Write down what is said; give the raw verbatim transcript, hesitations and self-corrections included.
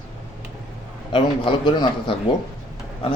এবং ভালো করে নাড়তে থাকবো। আর।